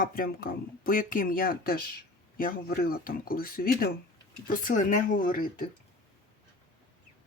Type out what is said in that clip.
Напрямкам, по яким я теж говорила там колись у відео, просили не говорити.